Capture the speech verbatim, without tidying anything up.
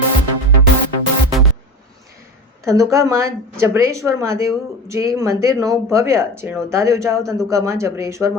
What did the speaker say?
ધંધુકામાં જબરેશ્વર મહાદેવજી મંદિરનો ભવ્ય જીર્ણોદ્ધાર યોજાયો. ધંધુકામાં જબરેશ્વર.